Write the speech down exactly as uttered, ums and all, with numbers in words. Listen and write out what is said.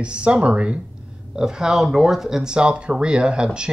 Summary of how North and South Korea have changed.